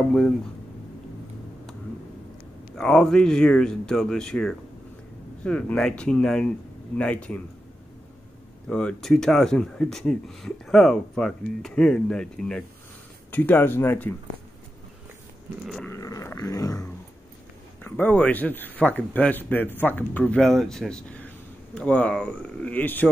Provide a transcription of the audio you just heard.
With him all these years until this year. This is 1919. 2019. Oh, fuck. 1919. 2019. By the way, it's fucking pest been fucking prevalent since, well, it showed.